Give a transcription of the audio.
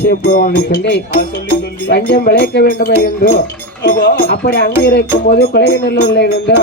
போவோம்னு சொல்லி வஞ்சம் விளைக்க வேண்டும் என்று அப்படி அங்கு இருக்கும் போது கொலைநல்லூர்ல இருந்து.